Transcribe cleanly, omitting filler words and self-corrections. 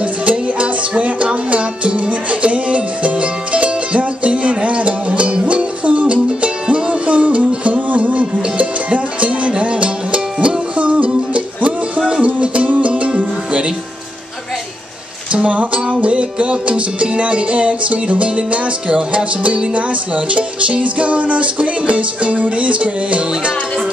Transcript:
Today I swear I'm not doing anything, nothing at all. Woo-hoo, woo-hoo, woo-hoo, nothing at all. Woo-hoo, woo-hoo, woo. Ready? I'm ready. Tomorrow I'll wake up, do some P90X, meet a really nice girl, have some really nice lunch. She's gonna scream, this food is great. Oh my God, this